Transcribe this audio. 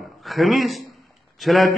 Khamiis jalaabiib.